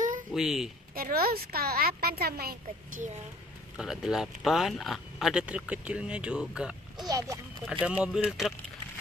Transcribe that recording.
Wih. Terus kalau 8 sama yang kecil. Kalau 8, ah, ada truk kecilnya juga. Iya, diangkut. Ada mobil truk.